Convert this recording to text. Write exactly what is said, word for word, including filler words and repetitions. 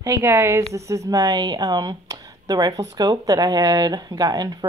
Hey guys, this is my um the rifle scope that I had gotten from.